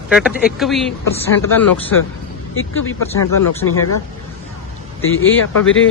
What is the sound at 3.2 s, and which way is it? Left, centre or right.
Speech, left.